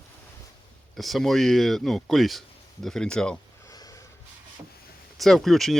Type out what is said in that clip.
Самої, ну, коліс диференціал. Це включення.